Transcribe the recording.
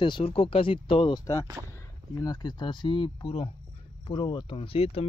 Este surco casi todo está. Hay unas que está así, puro botoncito.